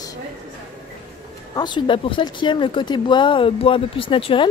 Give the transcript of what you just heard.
Ensuite, pour celles qui aiment le côté bois, bois un peu plus naturel,